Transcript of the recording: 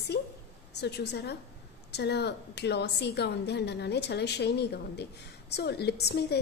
So చూసారా, చాలా గ్లాసీగా ఉంది అండ్ అలానే చాలా షైనీగా ఉంది. సో లిప్స్ మీద.